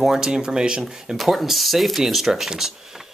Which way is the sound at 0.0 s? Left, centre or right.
Centre.